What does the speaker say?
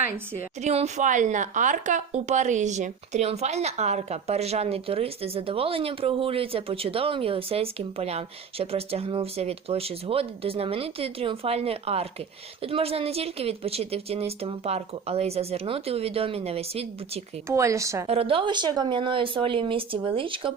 Франція. Тріумфальна арка у Парижі. Тріумфальна арка. Парижани й туристи з задоволенням прогулюються по чудовим Єлисейським полям, що простягнувся від площі Згоди до знаменитої тріумфальної арки. Тут можна не тільки відпочити в тінистому парку, але й зазирнути у відомі на весь світ бутіки. Польща. Родовище кам'яної солі в місті Величка.